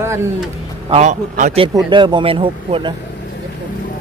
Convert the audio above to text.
ເອົາ 7 ຟຸດເດີ ບໍ່ແມ່ນ 6 ຟຸດເດີ.